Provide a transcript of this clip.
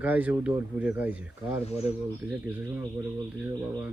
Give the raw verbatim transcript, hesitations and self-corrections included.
খাইছে, উদরপুরে খাইছে। খাওয়ার পরে বলতেছে, কিছু সময় পরে বলতেছে, বাবা।